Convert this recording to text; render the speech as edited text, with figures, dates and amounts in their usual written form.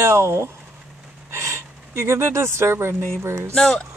No. You're gonna disturb our neighbors. No.